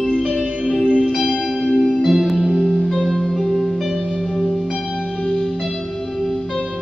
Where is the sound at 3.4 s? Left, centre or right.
Centre.